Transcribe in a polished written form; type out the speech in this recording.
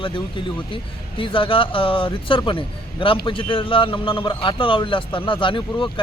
देऊ केली होती. ती जागा रितसरपणे ग्रामपंचायतीला नमुना नंबर 8ला लावलेली असताना जाणीवपूर्वक.